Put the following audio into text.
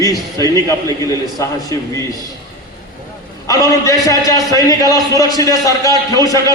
20 सैनिक आपले गेलेले, 620. आणि म्हणून देशाच्या सैनिकाला सुरक्षित हे सरकार ठेवू शकत.